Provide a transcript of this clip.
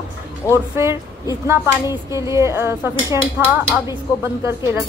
और फिर इतना पानी इसके लिए सफिशिएंट था। अब इसको बंद करके रख।